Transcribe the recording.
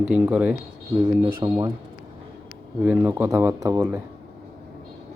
Meeting করে বিভিন্ন সময় বিভিন্ন কথাবার্তা বলে।